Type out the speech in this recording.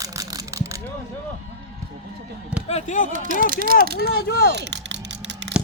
야, 대역, 대역, 대역! 올라와줘!